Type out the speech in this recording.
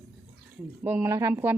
เบิ่งมาแล้วทำความ